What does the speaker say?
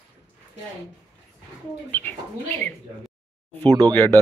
Food हो गया done.